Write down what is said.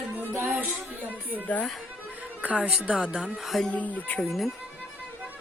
Burada her şeyi yapıyor. Da karşı dağdan Halilli köyünün.